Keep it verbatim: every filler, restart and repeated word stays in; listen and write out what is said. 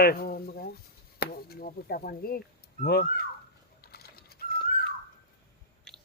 हो, मग काय? म- मग पुट्टा पण की. मग.